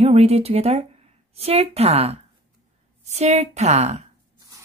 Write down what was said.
You read it together? 싫다, 싫다.